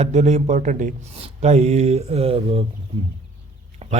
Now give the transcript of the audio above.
खाद्य लय इम्पॉर्टंट आहे. काही.